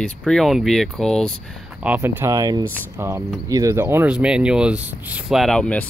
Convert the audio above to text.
These pre-owned vehicles, oftentimes either the owner's manual is just flat out missing.